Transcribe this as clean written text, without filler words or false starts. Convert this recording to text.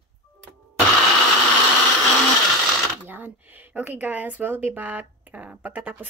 Yan. Okay guys, we'll be back pagkatapos.